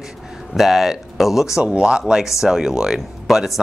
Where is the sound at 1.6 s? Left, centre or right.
Right.